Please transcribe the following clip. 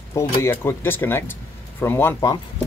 Pull the quick disconnect from one pump.